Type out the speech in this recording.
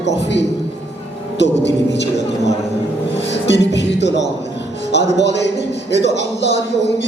Coffin, তবু তিনি বিচলিত নন, তিনি ভীত নন, আর বলেন, এ তো আল্লাহরই।